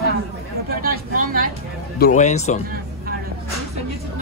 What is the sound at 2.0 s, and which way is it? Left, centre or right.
Speech, left.